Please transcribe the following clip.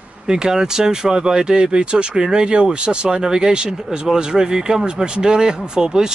In-car entertainment provided by a DAB touchscreen radio with satellite navigation, as well as rear view cameras mentioned earlier and full Bluetooth.